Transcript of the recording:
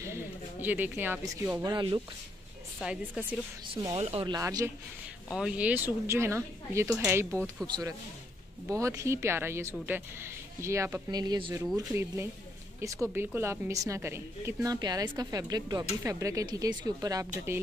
ये देख लें आप इसकी overall look. Size इसका सिर्फ स्मॉल और लार्ज है। और ये सूट जो है ना, ये तो है ही बहुत खूबसूरत, बहुत ही प्यारा ये सूट है। ये आप अपने लिए ज़रूर ख़रीद लें, इसको बिल्कुल आप मिस ना करें। कितना प्यारा इसका fabric, dobby fabric है, ठीक है। इसके ऊपर आप डिटेल।